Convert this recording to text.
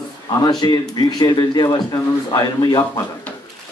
Anaşehir, Büyükşehir Belediye Başkanımız ayrımı yapmadan.